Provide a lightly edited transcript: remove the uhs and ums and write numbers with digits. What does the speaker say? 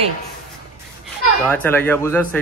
कहाँ चला गया अबूजर? सही।